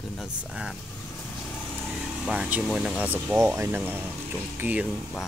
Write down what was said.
គឺនៅស្អាតបាទជាមួយនឹងសបកហើយនឹងចង្គៀងបាទ។